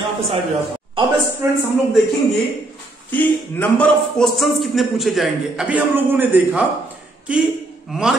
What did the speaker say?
यहाँ पे साइड जाता हूं। अब स्टूडेंट्स हम लोग देखेंगे कि number of questions कितने पूछे जाएंगे। अभी हम लोगों ने देखा कि मार्क।